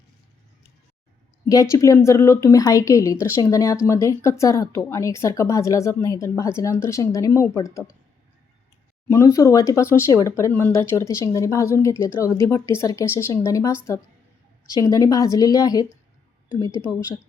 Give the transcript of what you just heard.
गॅसची फ्लेम जर लो तुम्ही हाय केली तर शेंगदाणे आतमध्ये कच्चा राहतो आणि एकसारखा भाजला जात नाही आणि भाजल्यानंतर शेंगदाणे मऊ पडतात. म्हणून सुरुवातीपासून शेवटपर्यंत मंद आचेवरती शेंगदाणे भाजून घेतले तर अगदी भट्टीसारखे असे शेंगदाणे भाजतात. शेंगदाणे भाजलेले आहेत, तुम्ही ते पाहू शकता.